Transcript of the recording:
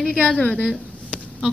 की क्या ज़रूरत है?